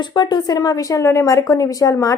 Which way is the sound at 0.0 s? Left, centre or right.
Left.